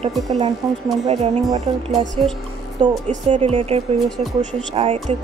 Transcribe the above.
Landforms made by running water glaciers. तो इससे related previous questions आए थे।